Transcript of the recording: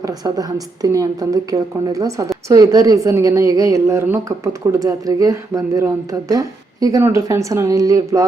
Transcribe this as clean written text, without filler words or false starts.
ಪ್ರಸಾದ ಹಂಚ್ತೀನಿ ಅಂತಂದು ಕೇಳ್ಕೊಂಡಿದ್ಲು. ಸೊ ಇದೇ ರೀಸನ್ಗೆನ ಈಗ ಎಲ್ಲರೂ ಕಪ್ಪತಗುಡ್ಡ ಜಾತ್ರೆಗೆ ಬಂದಿರೋವಂಥದ್ದು. ಈಗ ನೋಡ್ರಿ ಫ್ರೆಂಡ್ಸ್, ನಾನು ಇಲ್ಲಿ ವ್ಲಾಗ್.